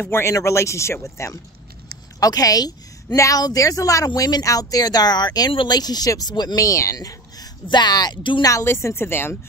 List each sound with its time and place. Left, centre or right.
0.0 s a man's voice: left
2.1 s a woman's voice: left
7.0 s speech: left
8.6 s a woman's voice: left